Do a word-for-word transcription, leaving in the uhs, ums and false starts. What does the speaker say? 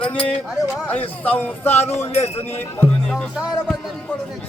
अरे वा. आणि संसारू व्यसनी पडून. संसार बंधनी पडून.